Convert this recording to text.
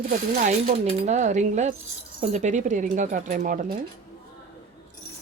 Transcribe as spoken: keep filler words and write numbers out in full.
இது பார்த்திங்கன்னா ஐம்பொன் ரிங்கில் ரிங்கில் கொஞ்சம் பெரிய பெரிய ரிங்காக காட்டுறேன் மாடலு.